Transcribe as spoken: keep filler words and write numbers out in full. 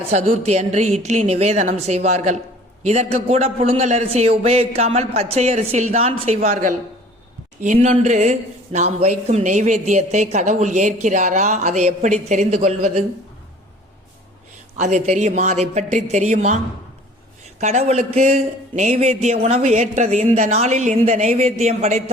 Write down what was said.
சதுர்த்தி அன்று இட்லி நிவேதனம் செய்வார்கள். இதற்கு கூட புழுங்கல் அரிசியை உபயோகிக்காமல் பச்சை அரிசியில்தான் செய்வார்கள். இன்னொன்று, நாம் வைக்கும் நெய்வேத்தியத்தை கடவுள் ஏற்கிறாரா? அதை எப்படி தெரிந்து கொள்வது? அது தெரியுமா? அதை பற்றி தெரியுமா? கடவுளுக்கு நெய்வேத்திய உணவு ஏற்றது. இந்த நாளில் இந்த நெய்வேத்தியம் படைத்த.